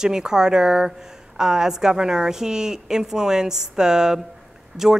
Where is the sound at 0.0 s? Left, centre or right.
Centre.